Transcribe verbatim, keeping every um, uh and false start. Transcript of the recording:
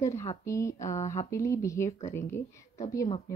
अगर happy happily behave करेंगे तभी हम अपने।